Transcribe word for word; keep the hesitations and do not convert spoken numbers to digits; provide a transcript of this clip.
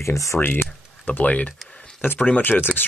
You can free the blade. That's pretty much it. It's